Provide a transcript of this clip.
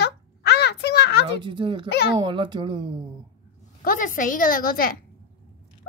啊！青蛙咬住咬住咗隻腳，哦，甩咗咯。嗰隻死㗎啦，嗰隻。